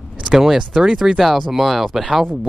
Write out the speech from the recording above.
It's only has 33,000 miles, but how